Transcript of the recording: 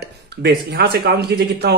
Base. यहां से count कीजिए कितना।